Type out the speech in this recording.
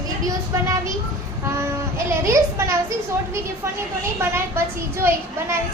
Videos બનાવી, એટલે reels બનાવશી. Short video funny તો નહીં બનાવે, પછી જોઈ બનાવી.